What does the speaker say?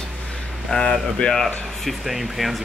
At about 15 pounds a